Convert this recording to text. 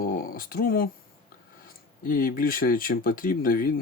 Струму. І більше, чим потрібно, він.